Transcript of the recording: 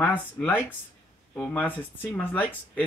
Más likes o más, sí, más likes.